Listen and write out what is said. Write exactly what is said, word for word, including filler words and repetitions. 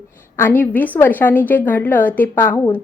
आणि वीस वर्षांनी जे घडलं ते पाहून.